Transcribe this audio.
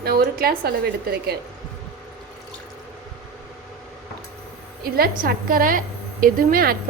நான் ஒரு கிளாஸ் அளவு எடுத்திருக்கேன். இதில் சர்க்கரை எதுவுமே ஆட்